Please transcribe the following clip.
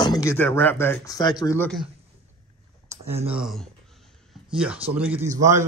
I'm gonna get that wrap back factory looking. And yeah, so let me get these visors.